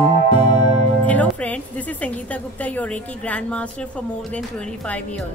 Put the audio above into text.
Hello friends, this is Sangeeta Gupta, your Reiki Grandmaster for more than 25 years.